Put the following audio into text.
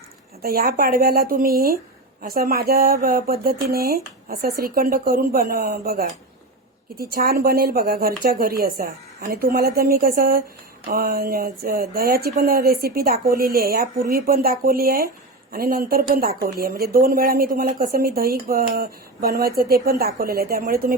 आता या पाडव्याला तुम्ही असं माझ्या पद्धतीने असं श्रीखंड करून बघा, किती छान बनेल बघा घरच्या घरी असा. आणि तुम्हाला तर मी कसं दह्याची पण रेसिपी दाखवलेली आहे, यापूर्वी पण दाखवली आहे आणि नंतर पण दाखवली आहे. म्हणजे दोन वेळा मी तुम्हाला कसं मी दही बनवायचं ते पण दाखवलेलं आहे. त्यामुळे तुम्ही.